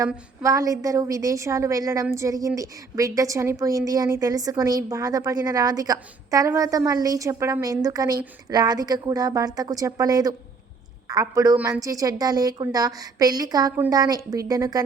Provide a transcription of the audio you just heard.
వాళ్ళిద్దరూ విదేశాలు వెళ్ళడం జరిగింది. బిడ్డ చనిపోయింది అని తెలుసుకుని బాధపడిన రాధిక తర్వాత మళ్ళీ చెప్పడం ఎందుకని రాధిక కూడా భర్తకు చెప్పలేదు. అప్పుడు మంచి చెడ్డ లేకుండా పెళ్లి కాకుండానే బిడ్డను.